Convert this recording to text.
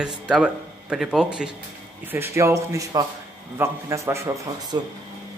Aber bei der Bauklicht, ich verstehe auch nicht, warum das manchmal einfach so.